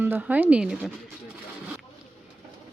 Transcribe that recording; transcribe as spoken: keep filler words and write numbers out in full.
হয় নিয়ে নেবেন।